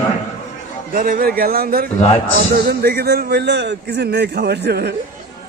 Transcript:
ধর এবার গেলাম, ধর রাজ। কতজন দেখে ধর বললো কিছু নেই খাবার দাবার।